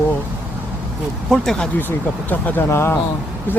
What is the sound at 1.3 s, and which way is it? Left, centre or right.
Speech, centre.